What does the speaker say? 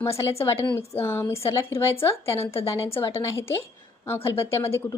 मसाल्याचं वाटण मिक्सरला फिरवायचं. त्यानंतर दाण्यांचं वाटण आहे ते खलबत्त्यामध्ये कुटून.